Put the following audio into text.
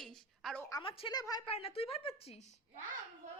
আর ও আমার ছেলে ভয় পায় না, তুই ভয় পাচ্ছিস? না, আমি ভয়।